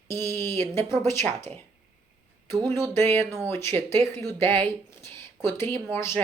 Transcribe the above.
І не пробачати ту людину чи тих людей, котрі, може,